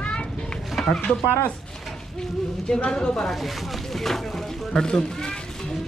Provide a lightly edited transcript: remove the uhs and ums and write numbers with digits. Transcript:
हट तो पारस, हट तो।